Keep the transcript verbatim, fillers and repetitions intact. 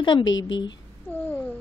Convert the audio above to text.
Kang baby.